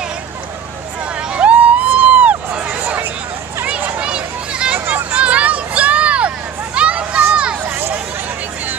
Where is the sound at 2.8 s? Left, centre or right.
Right.